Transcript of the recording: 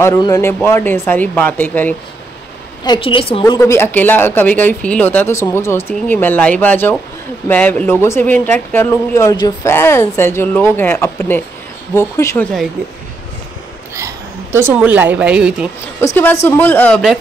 और उन्होंने बहुत ढेर सारी बातें करी। एक्चुअली सुम्बुल को भी अकेला कभी कभी फील होता है, तो सुम्बुल सोचती है कि मैं लाइव आ जाऊँ, मैं लोगों से भी इंटरेक्ट कर लूँगी और जो फैंस हैं, जो लोग हैं अपने, वो खुश हो जाएंगे। तो सुम्बुल लाइव आई हुई थी। उसके बाद सुम्बुल।